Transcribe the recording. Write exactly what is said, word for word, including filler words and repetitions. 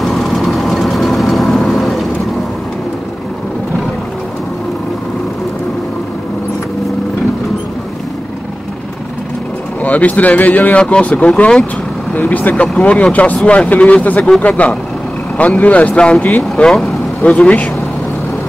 No, kdybyste nevěděli, na koho se kouknout, měli byste kapku volného času a chtěli byste se koukat na handlivé stránky, jo, rozumíš?